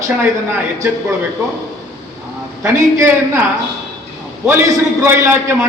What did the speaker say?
ತಕ್ಷಣ ಇದನ್ನ ಎಚ್ಚೆತ್ತುಕೊಳ್ಬೇಕು. ತನಿಖೆಯನ್ನ ಪೊಲೀಸರು ಗೃಹ ಇಲಾಖೆ.